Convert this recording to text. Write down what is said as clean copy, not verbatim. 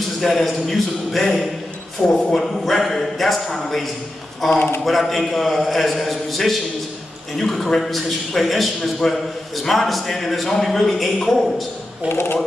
That as the musical bed for a new record, that's kind of lazy. But I think as musicians, and you could correct me since you play instruments, but it's my understanding there's only really 8 chords or